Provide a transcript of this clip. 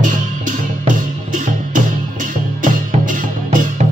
(no speech)